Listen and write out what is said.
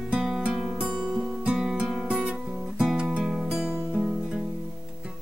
(no speech)